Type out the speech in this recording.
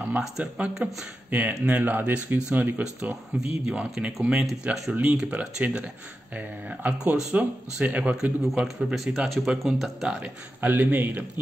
Masterpack. Nella descrizione di questo video, anche nei commenti, ti lascio il link per accedere al corso. Se hai qualche dubbio, qualche perplessità, ci puoi contattare alle mail.